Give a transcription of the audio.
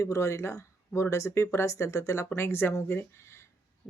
फेब्रुवारीला बोर्डाचे पेपर असतील तर त्याला आपण एक्झाम वगैरे.